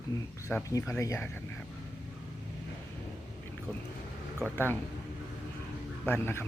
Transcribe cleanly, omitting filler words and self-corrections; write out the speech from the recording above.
สามีภรรยากันนะครับ เป็นคน ก่อตั้ง บ้านนาคำ